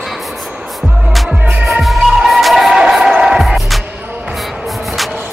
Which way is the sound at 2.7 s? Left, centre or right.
Centre.